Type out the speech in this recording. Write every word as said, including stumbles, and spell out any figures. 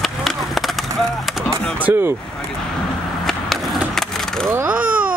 Two. Oh.